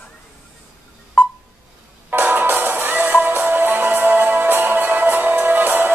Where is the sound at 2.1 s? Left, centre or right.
Right.